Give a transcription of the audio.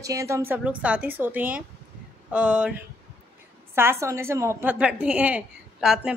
हैं तो हम सब लोग साथ ही सोते हैं और साथ सोने से मोहब्बत बढ़ती है। रात में।